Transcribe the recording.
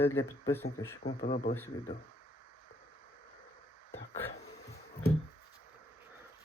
Це для підписників, щоб їм подобалось відео. Так.